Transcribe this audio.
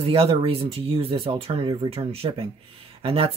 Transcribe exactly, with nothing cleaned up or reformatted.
The other reason to use this alternative return shipping, and that's